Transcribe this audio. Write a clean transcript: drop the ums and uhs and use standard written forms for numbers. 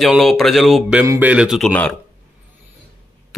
ప్రజలు బెంబేలెత్తుతున్నారు.